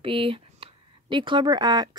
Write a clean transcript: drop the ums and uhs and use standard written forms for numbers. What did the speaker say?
Be the Clubber X.